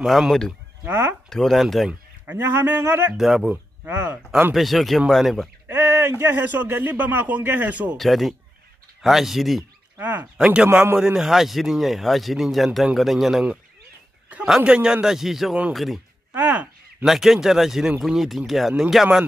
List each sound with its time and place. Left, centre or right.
0.0 s speech: centre
0.8 s speech: right
1.3 s speech: centre
2.3 s speech: right
3.2 s speech: centre
3.8 s speech: right
4.6 s speech: centre
5.7 s speech: right
8.0 s speech: centre
9.9 s speech: right
11.0 s speech: centre
14.6 s a man's voice: centre
16.3 s speech: right
17.0 s speech: centre